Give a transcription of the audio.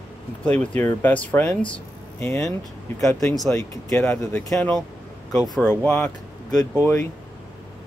You can play with your best friends, and you've got things like get out of the kennel, go for a walk, good boy.